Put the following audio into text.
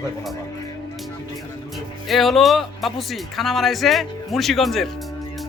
এ হলো বাপুসি, খানা বানাইছে মুন্সিগঞ্জের।